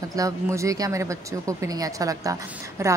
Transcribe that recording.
मतलब मुझे क्या, मेरे बच्चों को भी नहीं अच्छा लगता।